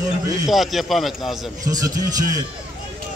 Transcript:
I ta ti je pametna zemlja. Što se tiče.